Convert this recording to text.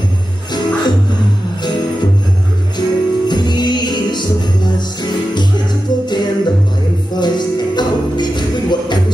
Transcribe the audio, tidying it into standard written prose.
Bees will buzz, kids will blow dandelion fuzz, and I'll be doing whatever.